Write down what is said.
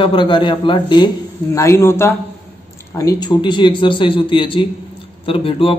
अशा प्रकारे आपला डे 9 होता आणि छोटीशी एक्सरसाइज होती याची. तर भेटू.